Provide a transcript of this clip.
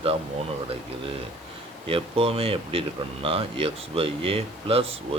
3 கிடைக்குது. எப்போவுமே எப்படி இருக்கணும்னா x by a plus y.